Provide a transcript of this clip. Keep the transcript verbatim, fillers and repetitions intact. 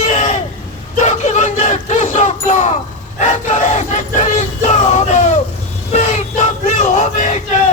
জকিগঞ্জের কৃষকরা এখানে এসে চ্যালেঞ্জ হবে, বিডব্লিউ অফিসে।